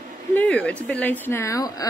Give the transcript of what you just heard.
Hello, it's a bit later now.